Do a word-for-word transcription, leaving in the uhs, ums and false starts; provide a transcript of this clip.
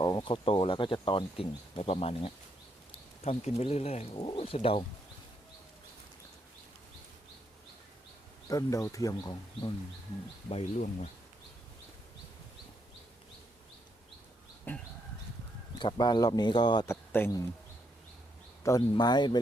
เขาโตแล้วก็จะตอนกิ่งอะไรประมาณอย่างเงี้ย ทำกินไปเรื่อยๆโอ้สะเดา ต้นดาวเทียมของนน ใบร่วงมา กลับบ้านรอบนี้ก็ตัดแต่ง ต้นไม้ไป